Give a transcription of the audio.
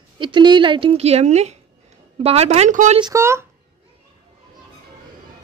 इतनी लाइटिंग की है हमने बाहर। बहन खोल इसको।